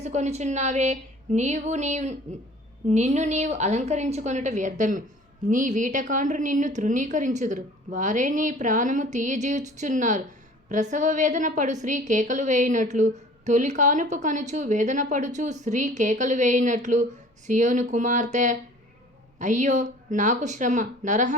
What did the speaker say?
చేసుకొనుచున్నావే. నిన్ను నీవు అలంకరించుకొనుట వ్యర్థమే. నీ వీటకాండ్రు నిన్ను తృణీకరించుదురు. వారే నీ ప్రాణము తీయజూచుచున్నారు. ప్రసవ వేదన పడు స్త్రీ కేకలు వేయునట్లు, తొలి కానుపు కనుచు వేదన పడుచు స్త్రీ కేకలు వేయునట్లు, సీయోను కుమార్తె, అయ్యో నాకు శ్రమ,.